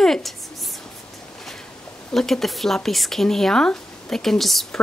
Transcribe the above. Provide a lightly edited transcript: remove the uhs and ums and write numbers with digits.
It? So soft. Look at the flappy skin here. They can just